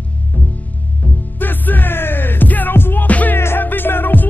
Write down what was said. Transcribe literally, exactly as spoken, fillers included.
This is Ghetto Warfare, heavy metal.